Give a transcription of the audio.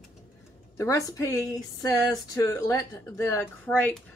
The recipe says to let the crepe